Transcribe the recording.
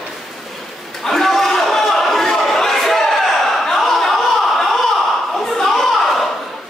안 나와! 나와! 나와! 나와! 나와!